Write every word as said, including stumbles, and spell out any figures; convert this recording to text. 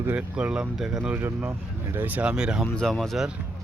করলাম দেখানোর জন্য। এটা হচ্ছে আমির হামজা মাজার।